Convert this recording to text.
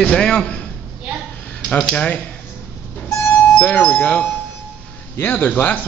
It down? Yeah. Okay. There we go. Yeah, their glass.